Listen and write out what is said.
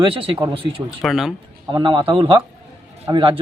রয়েছে, সেই কর্মসূচি চলছে। আপনার নাম? আমার নাম আতাউল হক, আমি রাজ্য।